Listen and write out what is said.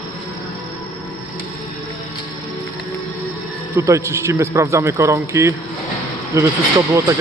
Tutaj czyścimy, sprawdzamy koronki, żeby wszystko było tak,